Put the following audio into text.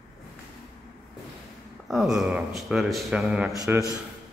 A cztery ściany na krzyż.